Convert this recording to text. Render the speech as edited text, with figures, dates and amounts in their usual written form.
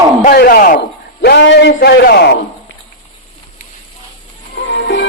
Sairam, Jai Sairam.